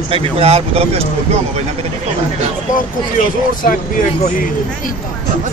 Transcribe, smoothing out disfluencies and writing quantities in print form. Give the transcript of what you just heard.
Meg mikor áll Budapest forgalma, vagy nem? A parkofi az ország, miénk a híd.